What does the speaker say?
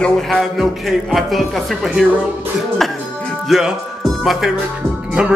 Don't have no cape. I feel like a superhero. Yeah, my favorite number.